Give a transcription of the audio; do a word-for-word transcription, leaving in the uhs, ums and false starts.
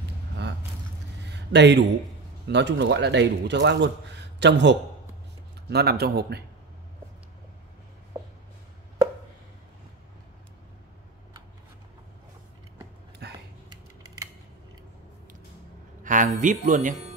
Đó. Đầy đủ, nói chung là gọi là đầy đủ cho các bác luôn. Trong hộp, nó nằm trong hộp này. Hàng vi ai pi luôn nhé.